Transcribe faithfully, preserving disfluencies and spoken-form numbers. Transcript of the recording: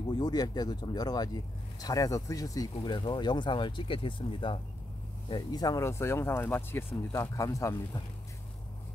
요리할 때도 좀 여러 가지 잘해서 드실 수 있고 그래서 영상을 찍게 됐습니다. 예, 이상으로서 영상을 마치겠습니다. 감사합니다.